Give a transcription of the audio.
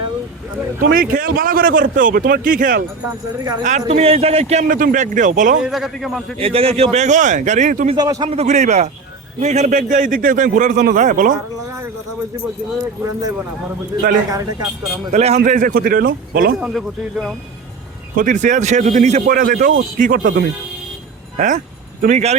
তুমি খেয়াল ভালো করে করতে হবে। তোমার কি খেয়াল? আর তুমি এই জায়গায় কেমনে তুমি ব্যাগ দাও বলো? এই জায়গা থেকে মানুষ এই জায়গায় কেউ ব্যাগ হয় গাড়ি? তুমি যাবার সামনে তো ঘুরেইবা, তুমি এখানে ব্যাগ দেয় এই দিক দিয়ে তুমি ঘোরার জন্য যায় বলো? তাহলে এখন যে এই যে ক্ষতি রইলো বলো, ক্ষতির সে যদি নিচে পড়ে যেত কি করতা তুমি? হ্যাঁ, তুমি গাড়ি।